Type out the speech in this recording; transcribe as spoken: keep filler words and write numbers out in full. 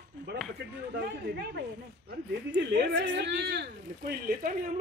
बड़ा बकेट भी डाल के दे दीजिए। नहीं भैया, नहीं। अरे दे दीजिए, ले रहे हैं, कोई लेता नहीं हम।